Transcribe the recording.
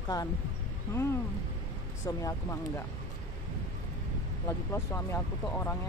Kan. Suami aku mah enggak. Lagi pula suami aku tuh orangnya.